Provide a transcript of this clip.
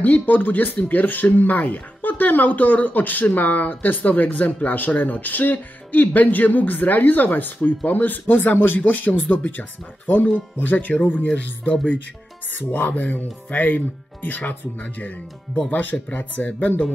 Dni po 21 maja. Potem autor otrzyma testowy egzemplarz Reno 3 i będzie mógł zrealizować swój pomysł. Poza możliwością zdobycia smartfonu możecie również zdobyć sławę, fame i szacun na dzielni, bo wasze prace będą